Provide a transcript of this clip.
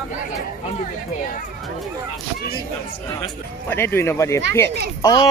What they're doing over there? Oh.